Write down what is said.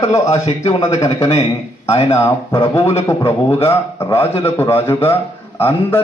ఆ శక్తి ఉన్నది కనుకనే ఆయన ప్రభువులకు ప్రభువుగా, రాజులకు రాజుగా, అందరి.